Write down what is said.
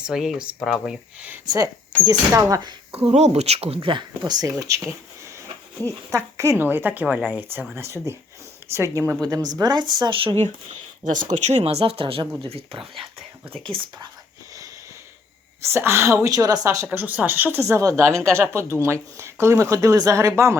Своєю справою. Це дістала коробочку для посилочки. І так кинула, і так і валяється вона сюди. Сьогодні ми будемо збирати з Сашою, заскочуємо, а завтра вже буду відправляти. Отакі справи. Все. А вчора Саша, кажу: "Саша, що це за вода?" Він каже: "Подумай, коли ми ходили за грибами,